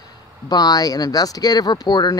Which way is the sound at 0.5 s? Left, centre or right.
Left.